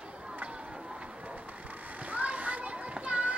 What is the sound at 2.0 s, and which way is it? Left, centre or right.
Children playing, right.